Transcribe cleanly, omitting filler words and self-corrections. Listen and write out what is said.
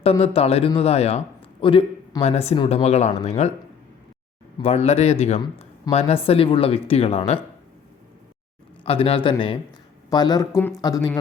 പെട്ടെന്ന് തളരുന്നതായ ഒരു മനസ്സിനുടമകളാണ് നിങ്ങൾ. വളരെയധികം മനസ്സലിവുള്ള വ്യക്തികളാണ്. അതിനാൽ തന്നെ പലർക്കും അത് നിങ്ങൾ.